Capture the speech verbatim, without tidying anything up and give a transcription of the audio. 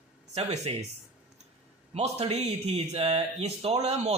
Services. Mostly it is an installer model.